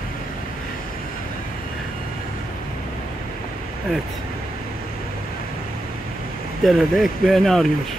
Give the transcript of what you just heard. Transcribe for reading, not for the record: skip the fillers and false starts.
Evet. Derede ekmeğini arıyor.